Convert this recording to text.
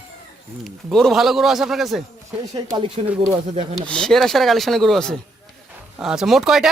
গরু ভালো গরু আছে আপনার কাছে? সেই সেই কালেকশনের গরু আছে, দেখেন আপনি। সেরা সেরা কালেকশনের গরু আছে। আচ্ছা, মোট কয়টা?